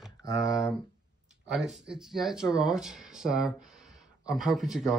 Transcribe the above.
And it's all right. So I'm hoping to God.